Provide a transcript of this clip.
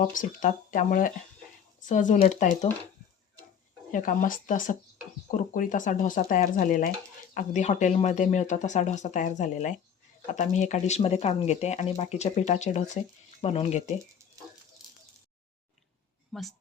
वाफ सुटतात, त्यामुळे सहज उलटता येतो. हे का मस्त असं कुरकुरीत असा डोसा तयार झालेला आहे. अगदी हॉटेलमध्ये मिळतो तसा डोसा तयार झालेला आहे. आता मी एका डिशमध्ये काढून घेते आणि बाकीच्या पिठाचे डोसे बनवून घेते. मस्त.